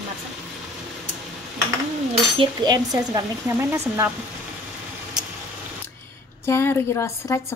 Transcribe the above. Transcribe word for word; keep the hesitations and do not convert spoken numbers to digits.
រសជាតិគឺអែមសែសម្រាប់អ្នកខ្ញុំណាសំណប់ចារួចរាល់ស្រេច។